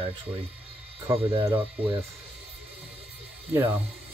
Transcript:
Actually cover that up with, you know,